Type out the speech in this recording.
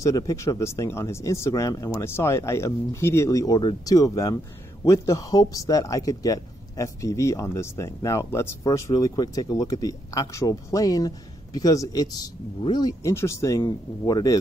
A picture of this thing on his Instagram, and when I saw it, I immediately ordered two of them with the hopes that I could get FPV on this thing. Now, let's first really quick take a look at the actual plane because it's really interesting what it is.